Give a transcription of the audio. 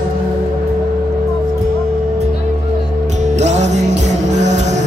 Loving can.